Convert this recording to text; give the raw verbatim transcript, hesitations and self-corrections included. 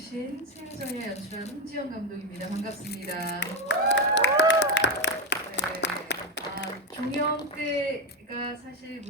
신 새해전야 연출한 홍지영 감독입니다. 반갑습니다. 네, 아, 종영 때가 사실.